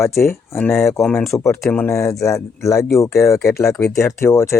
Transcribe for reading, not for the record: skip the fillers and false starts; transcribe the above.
વાંચી અને કોમેન્ટ્સ ઉપરથી મને લાગ્યું કે કેટલાક વિદ્યાર્થીઓ છે.